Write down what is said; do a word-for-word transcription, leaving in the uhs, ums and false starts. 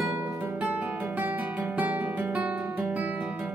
(no speech)